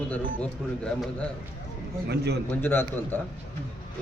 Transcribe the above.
ಗೋಪುರ ಗ್ರಾಮದ ಮಂಜುನಾಥ್ ಅಂತ.